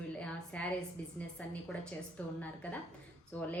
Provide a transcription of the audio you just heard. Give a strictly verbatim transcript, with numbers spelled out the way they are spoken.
Saris business అన్నీ కూడా చేస్తూ ఉన్నారు కదా. సో.